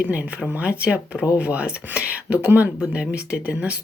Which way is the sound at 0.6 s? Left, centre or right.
Right.